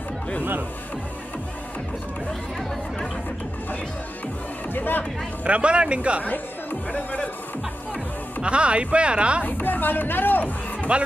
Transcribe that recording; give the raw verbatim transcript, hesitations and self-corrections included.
రమ్మనండి ఇంకా. ఆహా, అయిపోయారా? వాళ్ళు ఉన్నారు. వాళ్ళు.